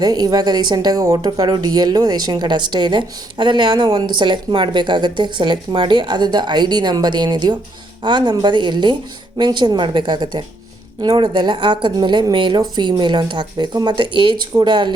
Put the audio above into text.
ಇವಾಗ ರೀಸೆಂಟಾಗಿ voter card, DL, ration card ಅಷ್ಟೇ ಇದೆ. ಅದರಲ್ಲಿ ಯಾವ್ದೋ ಒಂದು ಸೆಲೆಕ್ಟ್ ಮಾಡಬೇಕಾಗತ್ತೆ. ಸೆಲೆಕ್ಟ್ ಮಾಡಿ ಅದ್ರದ್ದು ID number ಏನಿದೆಯೋ ಆ ನಂಬರ್ ಇಲ್ಲಿ ಮೆನ್ಷನ್ ಮಾಡಬೇಕಾಗತ್ತೆ. ನೋಡೋದಲ್ಲ, ಹಾಕಿದ್ಮೇಲೆ ಮೇಲೋ ಫೀಮೇಲೋ ಅಂತ ಹಾಕಬೇಕು. ಮತ್ತು ಏಜ್ ಕೂಡ ಅಲ್ಲಿ.